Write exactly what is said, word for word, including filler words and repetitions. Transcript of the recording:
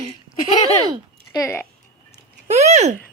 Mm.